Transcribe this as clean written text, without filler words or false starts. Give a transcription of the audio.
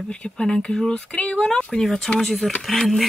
Perché poi neanche ce lo scrivono, quindi facciamoci sorprendere.